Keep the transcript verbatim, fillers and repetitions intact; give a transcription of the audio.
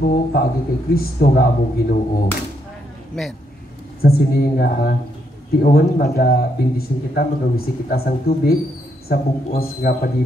Paagi kay Kristo nga among Ginoo. Amen. Sa sini nga tion, maga bendisyon kita, magawisik kita sang tubig sa bugos nga.